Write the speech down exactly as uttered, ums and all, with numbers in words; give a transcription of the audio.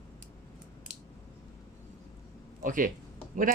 โอเค เมื่อได้